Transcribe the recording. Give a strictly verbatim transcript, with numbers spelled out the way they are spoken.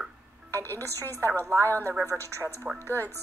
And industries that rely on the river to transport goods.